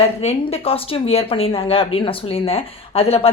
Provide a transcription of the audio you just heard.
ரெண்டு costume wear பண்ணியிருந்தாங்க அப்படின்னு நான் சொல்லியிருந்தேன். அதில்.